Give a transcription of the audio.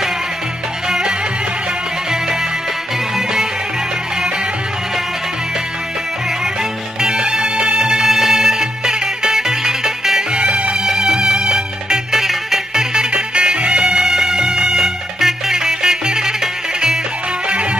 (no speech)